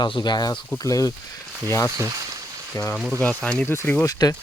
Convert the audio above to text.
असो, गाय असो, कुठलंही हे असो किंवा मुर्गा असो. आणि दुसरी गोष्ट.